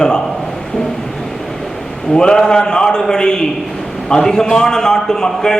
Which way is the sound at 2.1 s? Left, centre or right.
Centre.